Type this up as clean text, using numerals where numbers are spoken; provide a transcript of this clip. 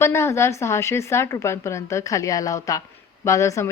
56,660 रुपयांपर्यंत खाली आला होता. बाजार समिती.